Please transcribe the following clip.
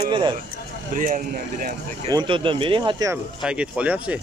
Beradi. 1,5dan beramiz aka. 14dan bering хотя бы. Qayerga ketib qolyapsiz?